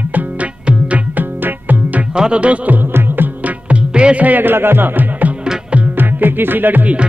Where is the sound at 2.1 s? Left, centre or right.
Centre.